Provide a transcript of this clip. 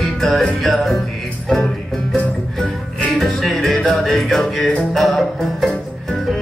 Tagliati fuori, in serena de Giorgetta.